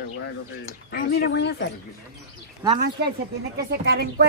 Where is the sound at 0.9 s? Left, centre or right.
Left.